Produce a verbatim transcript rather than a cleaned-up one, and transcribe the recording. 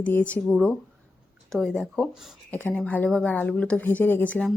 দিয়েছি গুঁড়ো। তো এই দেখো, এখানে ভালোভাবে, আর আলুগুলো তো ভেজে রেখেছিলাম।